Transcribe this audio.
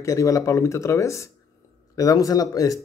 Aquí arriba la palomita otra vez. Le damos en la,